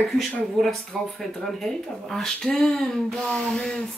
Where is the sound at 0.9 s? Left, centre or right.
Centre.